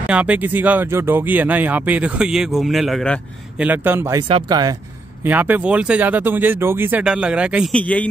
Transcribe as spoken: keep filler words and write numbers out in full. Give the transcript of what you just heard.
यहाँ पे किसी का जो डॉगी है ना, यहाँ पे देखो ये घूमने लग रहा है, ये लगता है उन भाई साहब का है। यहाँ पे वॉल से ज्यादा तो मुझे डॉगी से डर लग रहा है, कहीं यही।